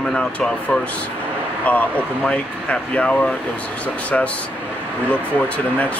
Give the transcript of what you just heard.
Coming out to our first open mic happy hour. It was a success. We look forward to the next.